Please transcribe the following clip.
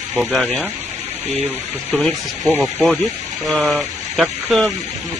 България и в турнир в Пловдив. Как